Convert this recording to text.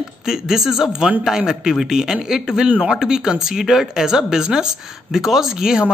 This is a one time activity and it will not be considered as a business because ये हमारा।